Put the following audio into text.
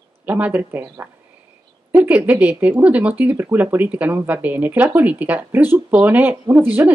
La madre terra. Perché, vedete, uno dei motivi per cui la politica non va bene è che la politica presuppone una visione.